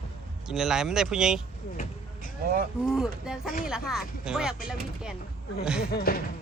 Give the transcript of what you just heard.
กินหลายๆมันได้ผู้ใหญ่ แต่สั้นนี่แหละค่ะบ่อยากเป็นละมิดแกน